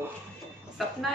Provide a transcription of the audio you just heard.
सपना।